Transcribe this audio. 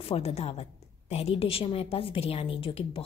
For the दावत। पहली dish है हमारे पास बिरयानी, जो कि बहुत।